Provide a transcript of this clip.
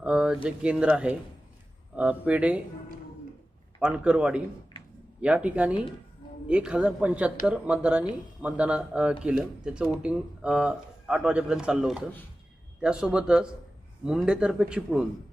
जे केंद्र आहे पेडे पानकरवाडी या ठिकाणी 1075 मतदारांनी मतदान केलं. त्याचं वोटिंग 8 वाजेपर्यंत चाललं होतं. त्यासोबतच मुंडेतर्फे चिपळूण.